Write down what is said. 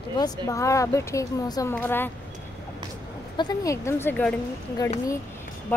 तो बस बाहर अभी ठीक मौसम हो रहा है, पता नहीं एकदम से गर्मी।